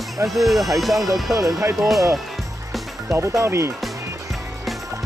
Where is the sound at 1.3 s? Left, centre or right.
Right.